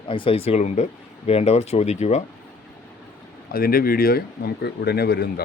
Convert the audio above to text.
സൈസുകളുണ്ട്. വേണ്ടവർ ചോദിക്കുക. അതിന്റെ വീഡിയോ നമുക്ക് ഉടനെ വരുന്നതാണ്.